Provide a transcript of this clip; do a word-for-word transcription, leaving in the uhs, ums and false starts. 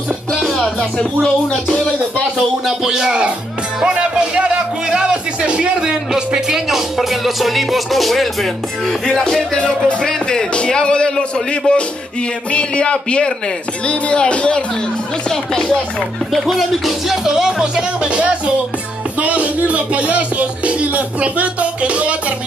Entradas, le aseguro una chela y de paso una pollada. Una pollada, cuidado si se pierden los pequeños, porque los olivos no vuelven. Y la gente no comprende. Tiago de los Olivos y Emilia Viernes. Emilia Viernes, no seas payaso. Mejor a mi concierto, vamos, háganme caso. No van a venir los payasos y les prometo que no va a terminar.